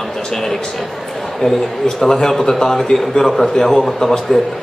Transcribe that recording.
Tilanteeseen erikseen. Eli just tällä helpotetaan ainakin byrokratiaa huomattavasti, että